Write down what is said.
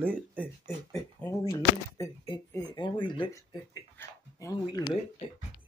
Lit, and we lit, and we lit, and we lit.